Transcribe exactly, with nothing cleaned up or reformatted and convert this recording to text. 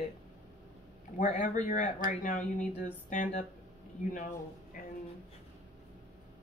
Wherever you're at right now, you need to stand up, you know, and